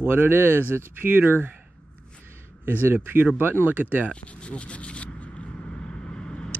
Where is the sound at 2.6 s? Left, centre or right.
Right.